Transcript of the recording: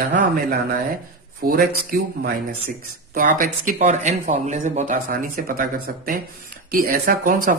यहाँ हमें लाना है 4x³ minus 6। तो आप x की पावर n फॉर्मूले से बहुत आसानी से पता कर सकते हैं कि ऐसा कौन सा।